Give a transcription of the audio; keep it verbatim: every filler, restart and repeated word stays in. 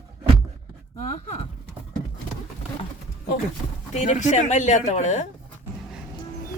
ആഹാ, ഓ, തീരെ ക്ഷമയില്ലാത്തവള്.